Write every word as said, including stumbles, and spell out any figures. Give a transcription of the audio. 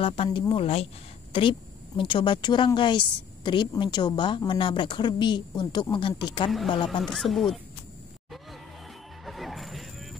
Balapan dimulai, Trip mencoba curang, guys. Trip mencoba menabrak Herbie untuk menghentikan balapan tersebut.